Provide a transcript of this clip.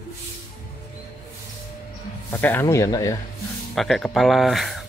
Pakai anu ya nak ya, pakai kepala.